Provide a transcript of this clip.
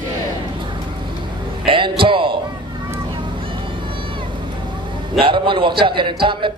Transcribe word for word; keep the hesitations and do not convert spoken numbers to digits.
Ento ng'at mon wok cha kede tamme.